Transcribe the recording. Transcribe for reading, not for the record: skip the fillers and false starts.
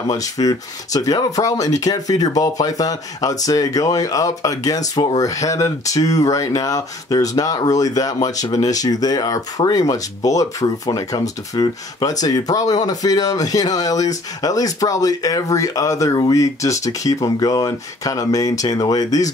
Much food. So if you have a problem and you can't feed your ball python, I would say going up against what we're headed to right now, there's not really that much of an issue. They are pretty much bulletproof when it comes to food, but I'd say you probably want to feed them, you know, at least probably every other week just to keep them going, kind of maintain the weight. These